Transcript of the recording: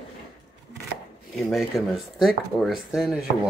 You make them as thick or as thin as you want.